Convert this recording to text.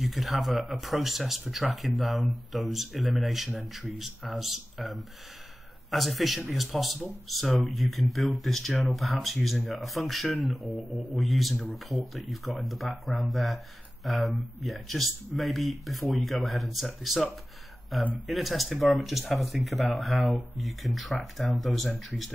You could have a process for tracking down those elimination entries as efficiently as possible. So you can build this journal perhaps using a function or using a report that you've got in the background there. Yeah, just maybe before you go ahead and set this up, in a test environment, just have a think about how you can track down those entries.